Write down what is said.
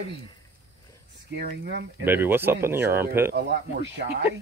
Scaring them. Baby, what's up in your armpit? A lot more shy.